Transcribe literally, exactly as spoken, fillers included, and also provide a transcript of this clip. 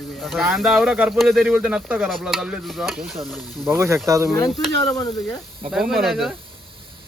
कांदा आवरा करपवले तरी बोलते नत्ता कर आपला चालले तुझा. बघू शकता तुम्ही. मग कोण बनवतं?